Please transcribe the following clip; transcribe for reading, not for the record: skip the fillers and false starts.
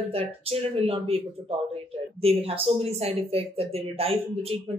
That children will not be able to tolerate it. They will have so many side effects that they will die from the treatment.